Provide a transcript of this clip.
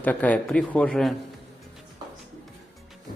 Такая прихожая.